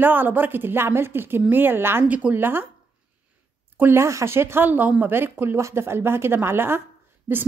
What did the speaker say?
الله وعلى بركة الله عملت الكمية اللي عندي كلها حشيتها، اللهم بارك، كل واحدة في قلبها كده معلقه. بسم.